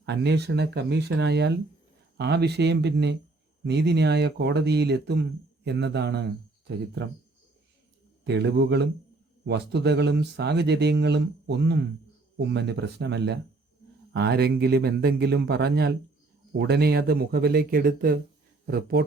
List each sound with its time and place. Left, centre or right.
0.0 s speech: right
8.3 s speech: right